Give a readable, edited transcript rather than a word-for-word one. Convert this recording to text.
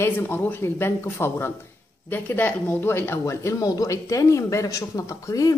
لازم أروح للبنك فورا. ده كده الموضوع الأول. الموضوع الثاني، امبارح شفنا تقرير.